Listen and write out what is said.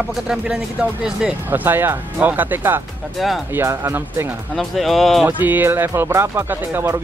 Apa keterampilannya kita waktu SD? Oh, saya. Oh, KTK. KTK. Iya, 6,5. 6,5. Oh. Mesti level berapa KTK baru.